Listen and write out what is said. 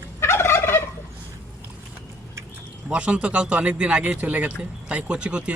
বসন্তকাল তো অনেকদিন আগেই চলে গেছে, তাই কচি কচি।